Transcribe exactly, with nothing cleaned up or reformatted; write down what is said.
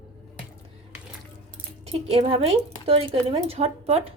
ঠিক এভাবেই তৈরি করে নেবেন ঝটপট।